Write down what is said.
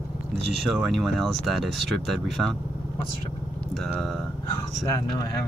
Did you show anyone else that strip that we found? What strip? The... That, no, I haven't.